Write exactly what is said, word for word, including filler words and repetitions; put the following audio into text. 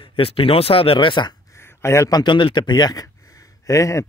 Espinosa de Reza, allá al Panteón del Tepeyac. ¿Eh?